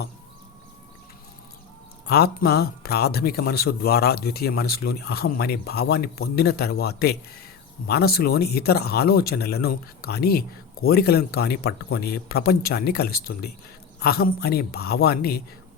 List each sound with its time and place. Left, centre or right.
2.0 s speech: left